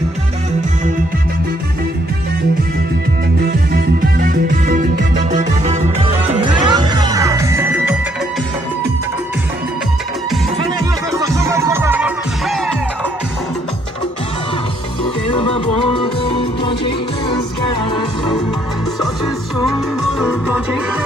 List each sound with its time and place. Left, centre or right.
3.7 s music: right; by 8.0 s centre
11.1 s music: centre
15.3 s music: centre
20.2 s music: centre